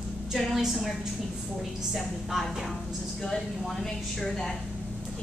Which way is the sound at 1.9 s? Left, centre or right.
Centre.